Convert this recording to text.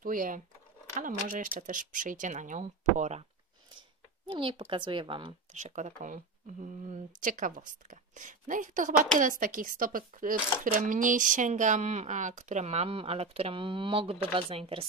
Ale może jeszcze też przyjdzie na nią pora. Niemniej pokazuję Wam też jako taką ciekawostkę. No i to chyba tyle z takich stopek, które mniej sięgam, a które mam, ale które mogłyby Was zainteresować.